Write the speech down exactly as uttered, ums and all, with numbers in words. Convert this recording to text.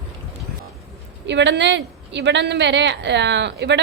ഇവിടുന്ന് ഇവിടെ നിന്ന് വരെ, ഇവിടെ.